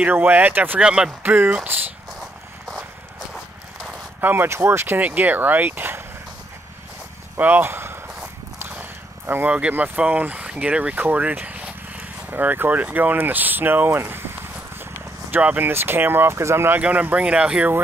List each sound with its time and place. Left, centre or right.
0.0 s speech: right
0.7 s speech: centre
1.2 s speech: right
2.1 s a sound: centre
4.2 s speech: right
7.3 s speech: right
8.5 s a sound: right
9.5 s speech: right
15.3 s speech: right
16.8 s speech: right